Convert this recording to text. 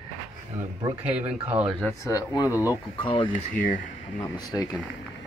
And the Brookhaven College, that's one of the local colleges here, if I'm not mistaken.